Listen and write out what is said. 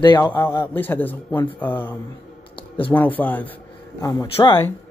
Today I'll at least have this 105. I'm gonna try.